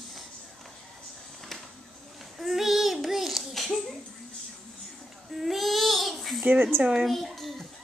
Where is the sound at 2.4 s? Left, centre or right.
Centre.